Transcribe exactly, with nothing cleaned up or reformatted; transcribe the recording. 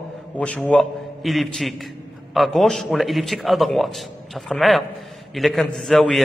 واش هو elliptique à gauche ولا elliptique à droite. متفقين معايا؟ الا كانت الزاوية.